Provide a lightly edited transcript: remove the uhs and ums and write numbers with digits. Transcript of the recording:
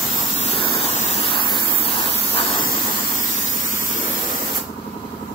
(no speech)